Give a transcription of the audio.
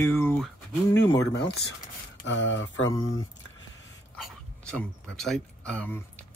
New motor mounts from some website.